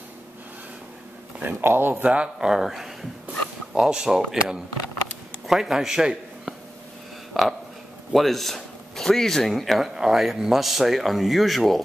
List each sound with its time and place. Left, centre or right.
1.6 s speech: right
2.0 s a man's voice: centre